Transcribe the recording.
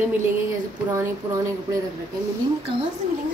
मिलेंगे जैसे पुराने पुराने कपड़े रख रखे हैं, मिलेंगे कहाँ से मिलेंगे?